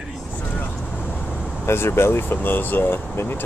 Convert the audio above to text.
How's your belly from those mini?